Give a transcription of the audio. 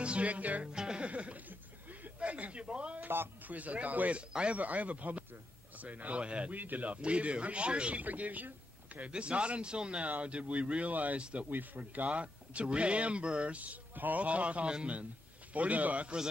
Stricter. Thank you, boy. Wait, I have a public to say now. Go ahead. Get off. We do. I'm sure she forgives you. Okay, this is Not until now did we realize that we forgot to reimburse Paul Kaufman $40 for the.